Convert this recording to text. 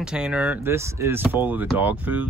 Container, this is full of the dog food.